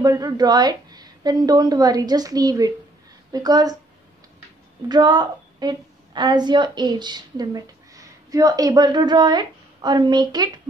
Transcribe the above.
Able to draw it, then don't worry, just leave it, because draw it as your age limit. If you are able to draw it or make it,